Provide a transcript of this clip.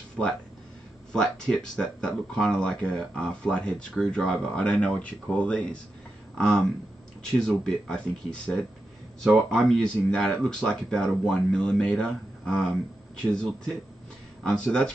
Flat tips that look kind of like a flathead screwdriver. I don't know what you call these. Chisel bit, I think he said. So I'm using that. It looks like about a 1 millimeter chisel tip. So that's